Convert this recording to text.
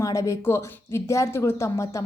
ಮಾಡಬೇಕು. ವಿದ್ಯಾರ್ಥಿಗಳು ತಮ್ಮ ತಮ್ಮ.